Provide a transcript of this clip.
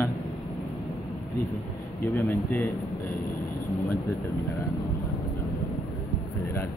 CRIFE, y obviamente en su momento determinará, ¿no?, la cuestión federal.